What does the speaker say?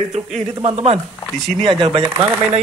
Truk ini teman-teman. Di sini aja banyak banget mainan.